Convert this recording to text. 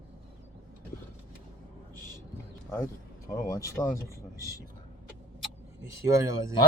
아이도 저런 원치도 않은 새끼가 씨발. 씨발려가지고.